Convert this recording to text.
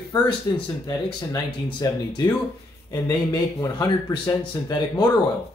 First in synthetics in 1972, and they make 100% synthetic motor oil.